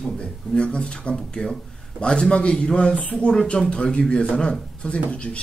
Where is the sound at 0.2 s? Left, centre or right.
Centre.